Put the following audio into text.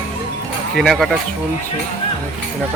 কেনাকাটা চলছে, কেনাকাটা।